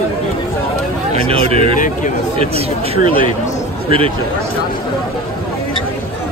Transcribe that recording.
I know, dude. Ridiculous. It's truly ridiculous.